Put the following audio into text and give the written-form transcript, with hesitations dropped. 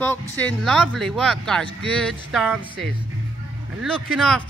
Boxing, lovely work, guys. Good stances. And looking after.